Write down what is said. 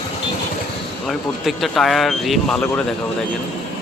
আমি প্রত্যেকটা টায়ার রিম ভালো করে দেখাবো, দেখেন।